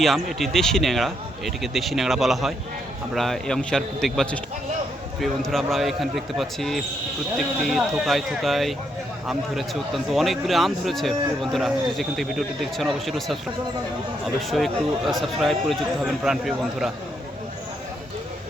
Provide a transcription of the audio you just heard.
আম, এটি দেশি ন্যাংড়া, এটিকে দেশি ন্যাংড়া বলা হয়। আমরা এই অংশে আর দেখবার চেষ্টা। প্রিয় বন্ধুরা, আমরা এখানে দেখতে পাচ্ছি প্রত্যেকটি থোকায় থোকায় আম ধরেছে, অত্যন্ত অনেকগুলো আম ধরেছে। প্রিয় বন্ধুরা, যেখান থেকে ভিডিওটি দেখছেন অবশ্যই একটু সাবস্ক্রাইব করে যুক্ত হবেন প্রাণপ্রিয় বন্ধুরা।